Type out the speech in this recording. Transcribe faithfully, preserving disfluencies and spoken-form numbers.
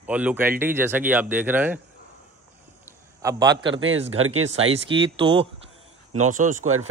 और लोकेलिटी जैसा कि आप देख रहे हैं। अब बात करते हैं इस घर के साइज़ की, तो नौ सौ स्क्वायर।